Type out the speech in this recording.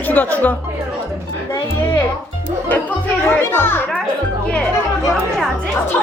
추가 추가. 내일 FP를 더 배려할 수 있게 노력해야지.